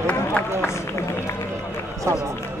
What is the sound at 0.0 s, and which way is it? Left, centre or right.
Run, left.